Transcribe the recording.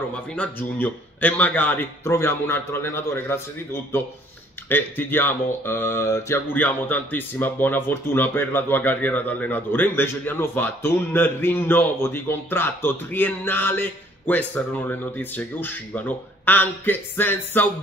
Roma fino a giugno e magari troviamo un altro allenatore, grazie di tutto e ti auguriamo tantissima buona fortuna per la tua carriera da allenatore. Invece gli hanno fatto un rinnovo di contratto triennale, queste erano le notizie che uscivano, anche senza